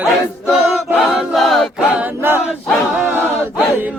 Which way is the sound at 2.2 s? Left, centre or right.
Right.